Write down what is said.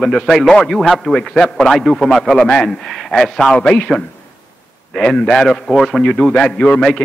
And to say, Lord, you have to accept what I do for my fellow man as salvation, then that, of course, when you do that, you're making